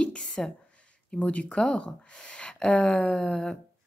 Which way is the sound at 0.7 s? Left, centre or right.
Left.